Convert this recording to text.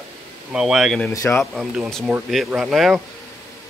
My wagon in the shop. I'm doing some work to it right now.